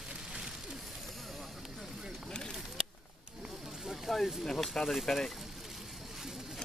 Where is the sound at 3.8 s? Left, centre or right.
Centre.